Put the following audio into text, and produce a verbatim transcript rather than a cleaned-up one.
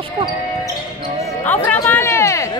Sko. Áfram Valur!